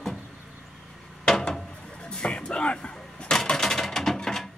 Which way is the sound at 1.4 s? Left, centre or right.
Centre.